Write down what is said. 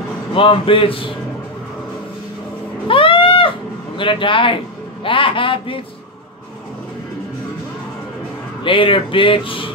Come on, bitch. Ah! I'm gonna die. Ah, bitch. Later, bitch.